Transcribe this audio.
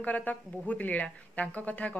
ତ ବହୁତ ଲୀଳା, ତାଙ୍କ କଥା।